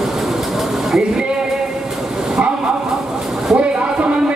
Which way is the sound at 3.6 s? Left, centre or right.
Right.